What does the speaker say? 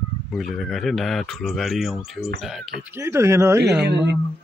उहिले त गएको थिएँ न, ठुलो गाडी आउँथ्यो न के केही त थिएन है।